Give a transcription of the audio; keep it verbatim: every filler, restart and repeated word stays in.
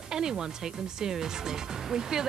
Anyone take them seriously? We feel